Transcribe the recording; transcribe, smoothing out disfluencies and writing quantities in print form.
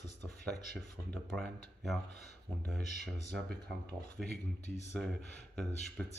Das ist der Flagship von der Brand, ja, und er ist sehr bekannt auch wegen dieser speziellen.